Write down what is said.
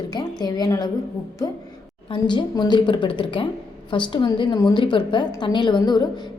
இருக்கேன். தேவையான அளவு உப்பு, 5 முந்திரி பருப்பு எடுத்திருக்கேன். ஃபஸ்ட்டு வந்து இந்த முந்திரி பருப்பை தண்ணியில் வந்து ஒரு